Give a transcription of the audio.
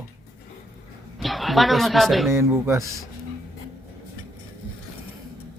Paano masabi? Bukas, pisa na yan bukas.